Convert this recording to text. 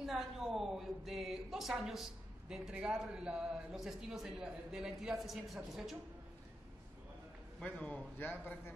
Un año de 2 años de entregar los destinos de la entidad, ¿se siente satisfecho? Bueno, ya prácticamente.